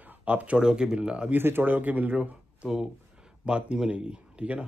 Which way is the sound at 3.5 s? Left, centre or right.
Right.